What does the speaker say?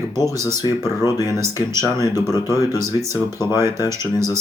Бог за своєю природою є нескінченною добротою, то звідси випливає те, що Він за